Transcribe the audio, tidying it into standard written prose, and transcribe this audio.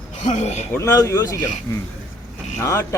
ஒன்றாவது யோசிக்கணும். நாட்டை.